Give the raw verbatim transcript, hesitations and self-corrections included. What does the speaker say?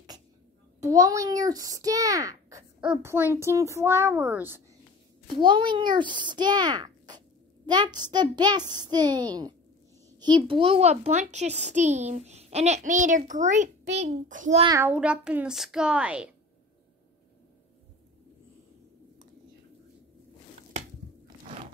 Blowing your stack or planting flowers. Blowing your stack. That's the best thing. He blew a bunch of steam and it made a great big cloud up in the sky.